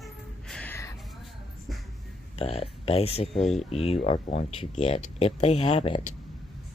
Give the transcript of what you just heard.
But basically, you are going to get, if they have it,